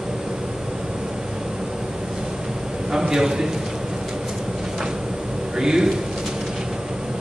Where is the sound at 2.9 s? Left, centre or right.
Right.